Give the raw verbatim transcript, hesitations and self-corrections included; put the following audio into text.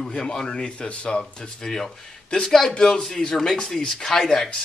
Him underneath this uh, this video. This guy builds these or makes these Kydex.